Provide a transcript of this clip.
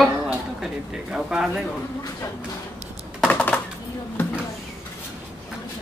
तो खरीद देगा, औकात है।